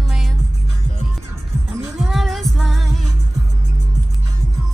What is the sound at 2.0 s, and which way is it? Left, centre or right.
Music, centre.